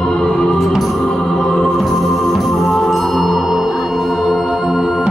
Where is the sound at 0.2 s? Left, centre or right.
Centre.